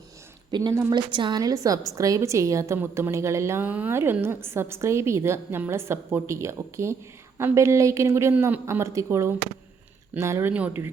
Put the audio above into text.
പിന്നെ നമ്മൾ channel subscribe ചെയ്യാത്ത മുത്തുമണികളെല്ലാവരും ഒന്ന് സബ്സ്ക്രൈബ് ചെയ്ത് നമ്മളെ സപ്പോർട്ട് ചെയ്യുക. ഓക്കെ, ആ ബെല്ലൈക്കനും കൂടി ഒന്ന് അമർത്തിക്കോളൂ, എന്നാലുള്ള.